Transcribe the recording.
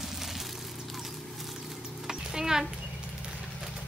Hang on.